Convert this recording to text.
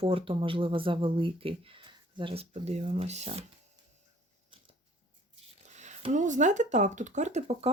Можливо, завеликий. Зараз подивимося. Ну, знаєте, так, тут карти показують.